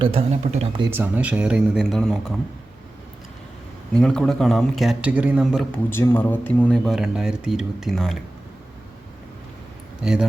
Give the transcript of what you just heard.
പ്രധാനപ്പെട്ട ഒരു അപ്ഡേറ്റ്സ് ആണ് ഷെയർ ചെയ്യുന്നത്. എന്താണെന്ന് നോക്കാം. നിങ്ങൾക്കിവിടെ കാണാം, കാറ്റഗറി നമ്പർ 063/2024. ഏതാണ്?